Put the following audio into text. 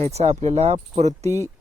घ्यायचा आपल्याला प्रति.